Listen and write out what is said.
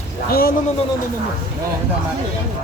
No, no, no, no, no, no, no.